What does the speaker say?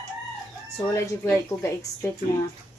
So wala jud ko ga-expect na.